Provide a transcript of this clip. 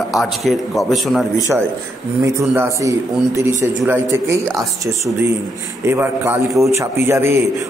আজকের গবেষণার বিষয় মিথুন রাশি 29শে জুলাই থেকেই আসছে সুদিন। এবার কালকেও ছাপিয়ে যাবে।